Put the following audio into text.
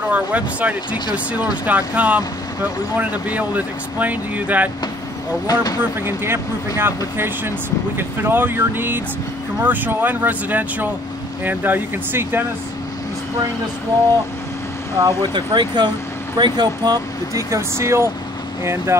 To our website at decosealers.com, but we wanted to be able to explain to you that our waterproofing and damp-proofing applications, we can fit all your needs, commercial and residential. And you can see Dennis, he's spraying this wall with a Graco pump, the Deco Seal, and